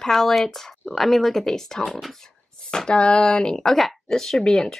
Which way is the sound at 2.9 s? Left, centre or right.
Left.